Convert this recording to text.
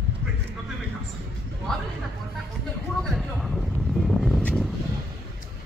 Vete, no te metas. O abres esta puerta o te juro que la tiro abajo.